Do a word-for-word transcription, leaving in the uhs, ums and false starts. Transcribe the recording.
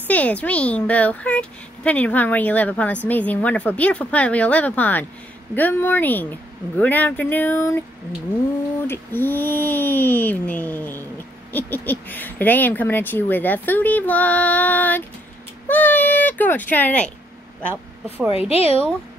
Is Rainbow Heart, depending upon where you live upon this amazing, wonderful, beautiful planet we all live upon. Good morning, good afternoon, good evening. Today I'm coming at you with a foodie vlog. What girl to try today? Well, before I do,